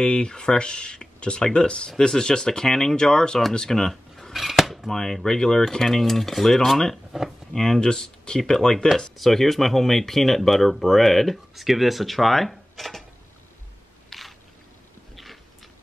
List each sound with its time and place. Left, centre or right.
0.0 s speech: left
4.3 s cutlery: centre
4.9 s cutlery: centre
7.1 s a sound: centre
7.5 s cutlery: centre
9.1 s speech: centre
11.5 s speech: centre
14.1 s single-lens reflex camera: centre